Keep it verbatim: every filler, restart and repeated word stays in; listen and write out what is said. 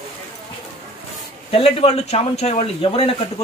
తెల్లటి వాళ్ళు, చామంచాయ వాళ్ళు ఎవరైనా కట్టుకో.